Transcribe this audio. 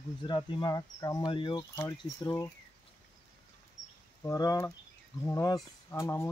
ગુજરાતીમાં કામળિયો, ખડચિત્રો, પરણ, ઘોણસ આ નામો.